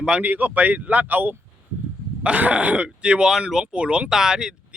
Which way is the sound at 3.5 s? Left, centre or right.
Centre.